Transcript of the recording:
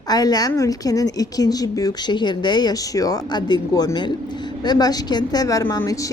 Ailem ülkenin ikinci büyük şehirde yaşıyor, adı Gomel. Ve başkente varmam için.